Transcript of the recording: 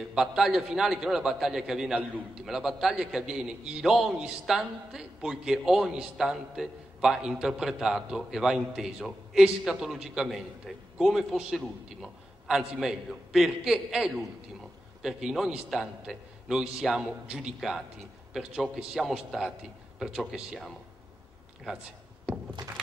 Battaglia finale che non è la battaglia che avviene all'ultima, è la battaglia che avviene in ogni istante, poiché ogni istante va interpretato e va inteso escatologicamente, come fosse l'ultimo, anzi meglio, perché è l'ultimo, perché in ogni istante noi siamo giudicati per ciò che siamo stati, per ciò che siamo. Grazie.